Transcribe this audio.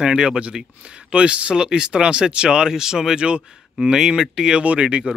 Sand या बजरी। तो इस तरह से 4 हिस्सों में जो नई मिट्टी है वो रेडी करूँ।